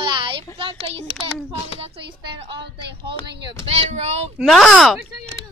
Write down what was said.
That's why you spend all day home in your bedroom. No.